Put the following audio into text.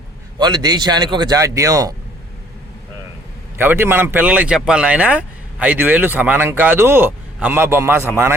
వాళ్ళు దేశానికి ఒక జాడ్యం. కాబట్టి మనం పిల్లలకి చెప్పాలి, నాయన 5,000 సమానం కాదు, అమ్మ బొమ్మ సమానం.